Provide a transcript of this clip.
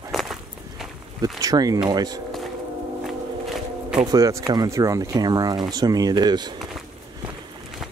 The train noise. Hopefully that's coming through on the camera. I'm assuming it is.